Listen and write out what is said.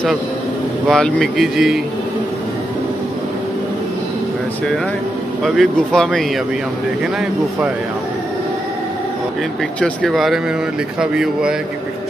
सब वाल्मीकि जी वैसे ना, अभी गुफा में ही अभी हम देखें ना, ये गुफा है यहाँ पे। और इन पिक्चर्स के बारे में उन्होंने लिखा भी हुआ है कि।